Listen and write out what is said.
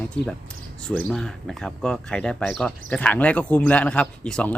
ที่แบบสวยมากนะครับ ก็ใครได้ไปก็กระถางแรกก็คุ้มแล้วนะครับ อีก 2